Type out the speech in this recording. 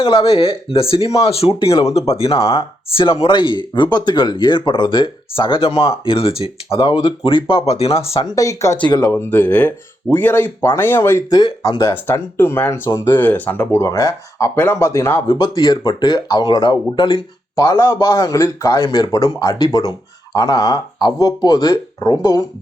வருடங்களாவே இந்த சினிமா ஷூட்டிங்கில் வந்து பார்த்தீங்கன்னா சில முறை விபத்துகள் ஏற்படுறது சகஜமாக இருந்துச்சு. அதாவது குறிப்பாக பார்த்தீங்கன்னா சண்டை காட்சிகளில் வந்து உயிரை பணைய வைத்து அந்த ஸ்டண்ட் மேன்ஸ் வந்து சண்டை போடுவாங்க. அப்போல்லாம் பார்த்தீங்கன்னா விபத்து ஏற்பட்டு அவங்களோட உடலின் பல பாகங்களில் காயம் ஏற்படும், அடிபடும். ஆனால் அவ்வப்போது ரொம்பவும்